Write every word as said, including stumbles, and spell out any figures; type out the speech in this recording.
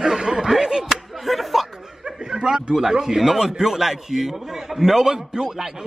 Who is he? Who the fuck? Bro. Built like you. No one's built like you. No one's built like you.